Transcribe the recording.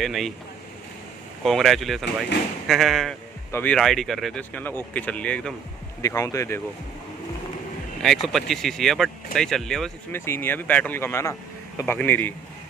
नहीं, कॉन्ग्रेचुलेसन भाई। तो अभी राइड ही कर रहे थे इसके, मतलब ओके चल रही है एकदम। दिखाऊं तो ये देखो 125 सीसी है, बट सही चल रही है। बस इसमें सीन ही है, अभी पेट्रोल कम है ना तो भग नहीं रही।